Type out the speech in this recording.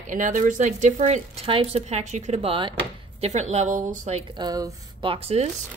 And now there was like different types of packs you could have bought, different levels like of boxes.